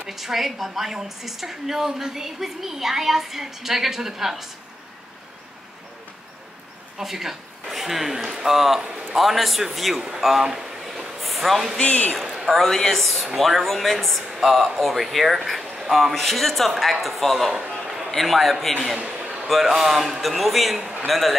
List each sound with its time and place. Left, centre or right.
0.0 s a woman's voice: centre
7.0 s a man's voice: centre
10.4 s a sound: centre
11.2 s speech: centre
11.8 s a man's voice: left
12.5 s a man's voice: centre
17.6 s a sound: centre
18.1 s a man's voice: centre
18.9 s a sound: right
19.4 s a man's voice: centre